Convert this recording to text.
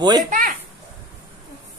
Boy.